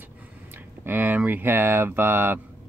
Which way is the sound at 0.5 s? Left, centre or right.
Right.